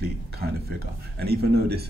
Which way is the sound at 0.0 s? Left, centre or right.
Right.